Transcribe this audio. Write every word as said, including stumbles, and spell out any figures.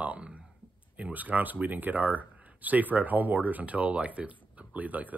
Um, in Wisconsin, we didn't get our safer at home orders until like the, I believe like the